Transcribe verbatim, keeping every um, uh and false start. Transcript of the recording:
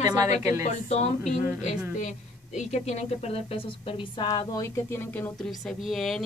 Tema de que les... Dumping, uh-huh, este, y que tienen que perder peso supervisado y que tienen que nutrirse bien.